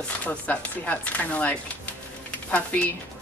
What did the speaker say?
Close up, see how it's kind of like puffy?